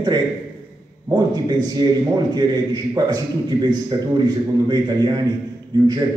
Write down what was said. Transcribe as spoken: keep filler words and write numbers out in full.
Mentre molti pensieri, molti eretici, quasi tutti i pensatori, secondo me, italiani di un certo